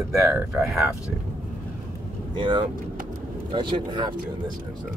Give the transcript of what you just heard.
There if I have to. You know? I shouldn't have to in this instance.